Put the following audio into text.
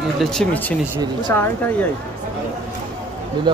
የለችም። ይችን ይዤ ልሂድ። ሌላ።